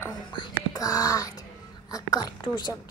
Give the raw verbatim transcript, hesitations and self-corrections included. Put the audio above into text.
Oh my god. I gotta do something.